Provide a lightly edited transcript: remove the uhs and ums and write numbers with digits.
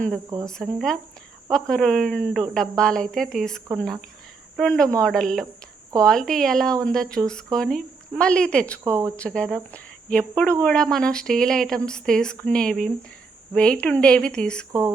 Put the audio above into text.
అందుకోసంగా ఒక 2 డబ్బాలైతే తీసుకున్నా. 2 మోడళ్ళు. క్వాలిటీ ఎలా ఉందో చూసుకొని మళ్ళీ తెచ్చుకోవచ్చు కదా. ఎప్పుడు కూడా మనం స్టీల్ ఐటమ్స్ తీసుకునేవి వెయిట్ ఉండేవి తీసుకో.